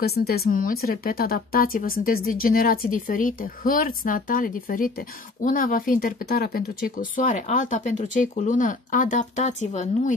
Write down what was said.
Că sunteți mulți, repet, adaptați-vă, sunteți de generații diferite, hărți natale diferite. Una va fi interpretarea pentru cei cu soare, alta pentru cei cu lună. Adaptați-vă, nu.